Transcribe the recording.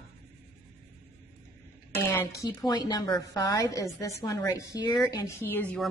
And key point number 5 is this one right here, and he is your